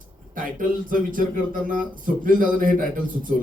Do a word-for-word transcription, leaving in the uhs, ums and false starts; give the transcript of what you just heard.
टायटलचा विचार करताना स्वप्नील दादाने हे टायटल सुचवलं.